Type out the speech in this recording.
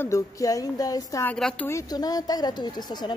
Que ainda está gratuito, né? Está gratuito o estacionamento.